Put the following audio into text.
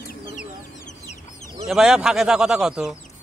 এ ভাইয়া ফাঁকে যা কথা কত।